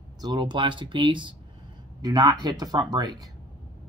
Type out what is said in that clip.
It's a little plastic piece. Do not hit the front brake.